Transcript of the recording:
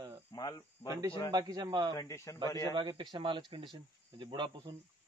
माल. Condition बाकीच्या condition बाकीच्या बागेपेक्षा मालाची कंडिशन म्हणजे बुडापासून.